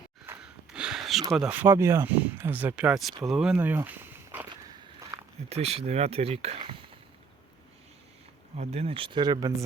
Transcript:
Шкода Фабія за 5,5. 2009 рік. 1,4 бензин.